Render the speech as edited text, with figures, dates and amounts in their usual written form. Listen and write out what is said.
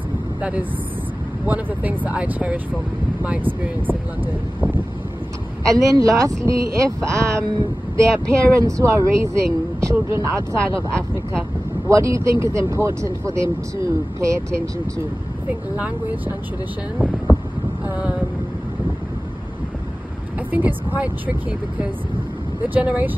That is one of the things that I cherish from my experience in London. And then lastly, if there are parents who are raising children outside of Africa, what do you think is important for them to pay attention to? I think language and tradition. I think it's quite tricky because the generation